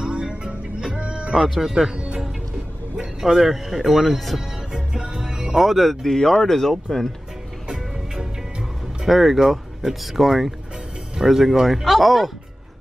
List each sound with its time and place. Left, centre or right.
0.0 s music: right
1.8 s speech: centre
3.2 s speech: centre
4.7 s music: right
5.6 s speech: centre
6.0 s speech: centre
7.6 s music: right
9.0 s speech: centre